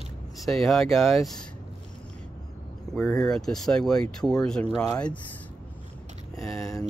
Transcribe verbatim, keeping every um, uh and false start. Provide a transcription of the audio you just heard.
Say hi, guys. We're here at the Segway Tours and Rides, and